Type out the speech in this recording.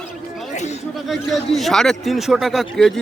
350 টাকা কেজি।